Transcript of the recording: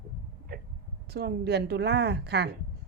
ช่วงเดือนตุลาค่ะ